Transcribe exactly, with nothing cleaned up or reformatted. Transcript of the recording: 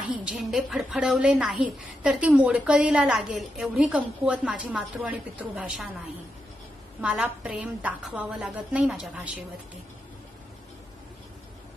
झेंडे फडफडवले नाहीत तर ती मोडकळीला लागेल एवढी कमकुवत माझी मातृ आणि पितृभाषा नाही. मला प्रेम दाखवावं लागत नाही माझ्या भाषेवरती.